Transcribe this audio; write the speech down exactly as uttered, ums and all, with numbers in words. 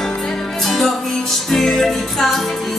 Doch ich spür die Kraft.